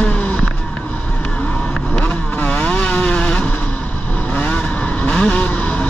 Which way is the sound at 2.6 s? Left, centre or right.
Left.